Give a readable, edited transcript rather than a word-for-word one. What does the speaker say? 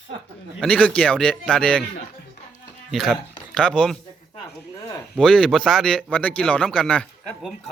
อันนี้คือแก้วเดะตาแดง นี่ครับ ครับผม โอ้ยบซาเดะวันตะกินเหล่าน้ำกันนะ ครับผม